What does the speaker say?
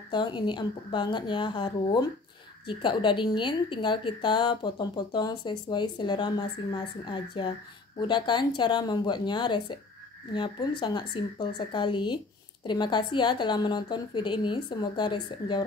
Ini empuk banget ya, harum. Jika udah dingin, tinggal kita potong-potong sesuai selera masing-masing aja. Mudah kan cara membuatnya, resepnya pun sangat simpel sekali. Terima kasih ya telah menonton video ini. Semoga resep menjawab.